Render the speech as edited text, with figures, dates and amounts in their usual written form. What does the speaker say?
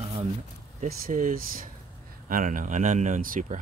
This is, I don't know, an unknown super